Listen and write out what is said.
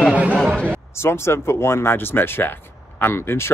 So I'm 7'1" and I just met Shaq. I'm in